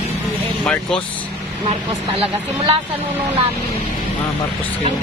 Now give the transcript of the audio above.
BBM. Marcos. Marcos talaga. Simula sa nuno namin. Ah, Marcos kayo.